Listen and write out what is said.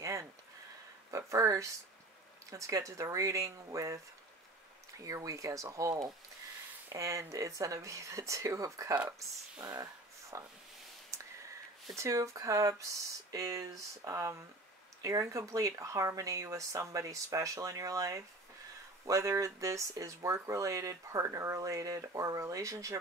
End. But first, let's get to the reading with your week as a whole. And it's going to be the Two of Cups. Fun. The Two of Cups is you're in complete harmony with somebody special in your life. Whether this is work-related, partner-related, or